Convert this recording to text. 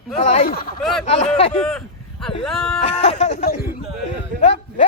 อะไร อะไร อะไร เร็ว